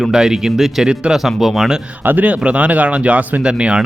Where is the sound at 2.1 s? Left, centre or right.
Right.